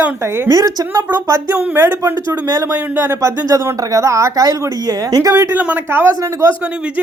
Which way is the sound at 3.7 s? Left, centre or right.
Right.